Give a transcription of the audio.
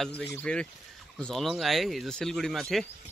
आजदेखि फेरि झोलुङ आएँ, हिजो सिलगढीमा थिएँ।